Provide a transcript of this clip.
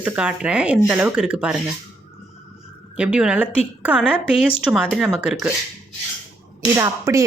காட்டுறேன் எந்த அளவுக்கு இருக்குது பாருங்கள். எப்படி ஒரு நல்ல திக்கான பேஸ்ட்டு மாதிரி நமக்கு இருக்குது. இது அப்படியே.